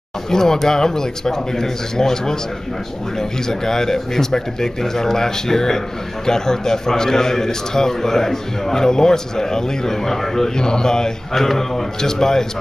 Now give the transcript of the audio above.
You know, a guy I'm really expecting big things is Lawrence Wilson. You know, he's a guy that we expected big things out of last year and got hurt that first game, and it's tough. But, you know, Lawrence is a leader, you know, by just by his